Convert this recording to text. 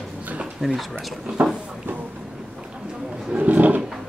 I need the restroom.